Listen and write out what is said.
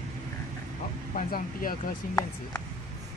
好，换上第二颗新电池。